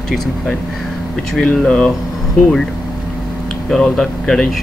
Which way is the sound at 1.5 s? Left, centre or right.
Centre.